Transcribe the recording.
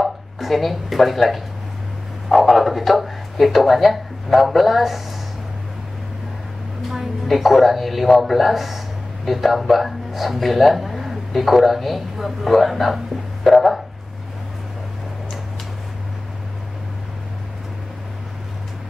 Sini balik lagi. Oh, kalau begitu hitungannya 16 dikurangi 15 ditambah 9 dikurangi 26. Berapa?